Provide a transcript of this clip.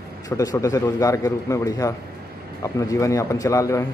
छोटे छोटे से रोजगार के रूप में बढ़िया अपना जीवन यापन चला रहे हैं।